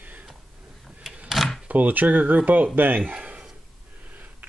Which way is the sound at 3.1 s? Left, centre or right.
Right.